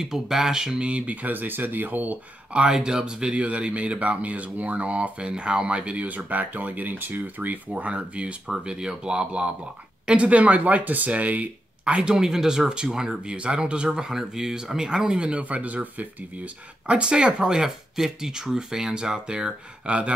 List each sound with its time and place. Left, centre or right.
0.0 s speech: centre; by 2.1 s right
2.5 s speech: centre; by 7.5 s right
7.7 s speech: right
16.8 s speech: right